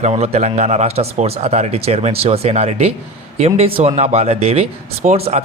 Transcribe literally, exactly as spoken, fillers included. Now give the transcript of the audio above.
కార్యక్రమంలో తెలంగాణ రాష్ట్ర sports authority chairman Shiva Sena Reddy, MD Sona Baladevi, sports.